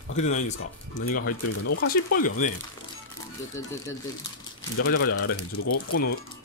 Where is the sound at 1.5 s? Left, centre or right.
Left.